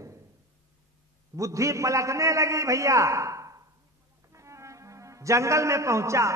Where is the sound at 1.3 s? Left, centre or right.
Right.